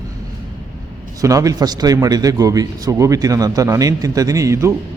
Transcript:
So ನಾವಿಲ್ಲಿ first try ಮಾಡಿದ್ದೆ gobi. So gobi ತಿನ್ನೋಣ ಅಂತ ನಾನೇನು ತಿಂತಾ ಇದ್ದೀನಿ ಇದು.